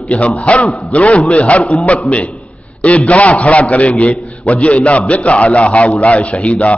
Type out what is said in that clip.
कि हम हर गिरोह में, हर उम्मत में एक गवाह खड़ा करेंगे। वजिना बिका अला हाउलाए शहीदा।